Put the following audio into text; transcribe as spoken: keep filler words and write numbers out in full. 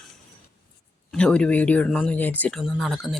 ഒരു വീഡിയോ ഇടണമെന്ന് വിചാരിച്ചിട്ടൊന്നും നടക്കുന്നില്ല.